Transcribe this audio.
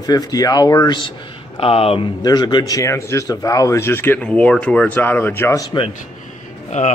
50 hours. There's a good chance just the valve is just getting wore to where it's out of adjustment.